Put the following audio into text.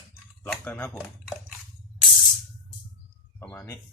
ล็อกกันนะครับผม ประมาณนี้